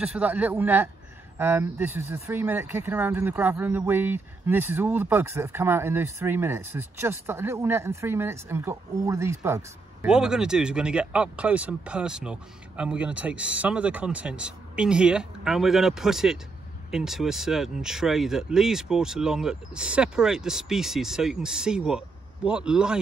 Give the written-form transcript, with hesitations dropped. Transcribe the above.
Just with that little net, this is a 3-minute kicking around in the gravel and the weed, and this is all the bugs that have come out in those 3 minutes. There's just that little net in 3 minutes, and we've got all of these bugs. What we're going to do is we're going to get up close and personal, and we're going to take some of the contents in here and we're going to put it into a certain tray that Lee's brought along that separate the species so you can see what lies.